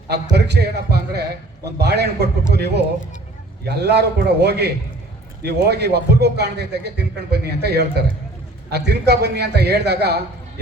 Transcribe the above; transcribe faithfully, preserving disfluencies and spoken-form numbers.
ಆ ಪರೀಕ್ಷೆ ಏನಪ್ಪಾ ಅಂದ್ರೆ, ಒಂದು ಬಾಳೆಹಣ್ಣು ಕೊಟ್ಬಿಟ್ಟು ನೀವು ಎಲ್ಲರೂ ಕೂಡ ಹೋಗಿ, ನೀವು ಹೋಗಿ ಒಬ್ರಿಗೂ ಕಾಣದೇ ಇದ್ದಾಗೆ ತಿನ್ಕೊಂಡು ಬನ್ನಿ ಅಂತ ಹೇಳ್ತಾರೆ. ಆ ತಿನ್ಕೊ ಬನ್ನಿ ಅಂತ ಹೇಳಿದಾಗ.